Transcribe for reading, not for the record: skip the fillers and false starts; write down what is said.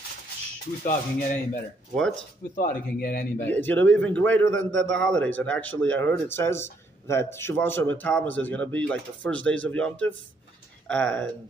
Who thought it can get any better? What? Who thought it can get any better? It's going to be even greater than the holidays. And actually, I heard it says that Shiva Asar B'Tammuz is going to be like the first days of Yom Tif, and